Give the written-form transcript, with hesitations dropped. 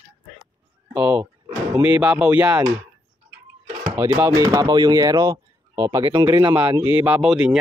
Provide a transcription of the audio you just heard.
Oh, umiibabaw yan. Oh, di ba umiibabaw yung yero? Oh, pag itong green naman, iibabaw din yan.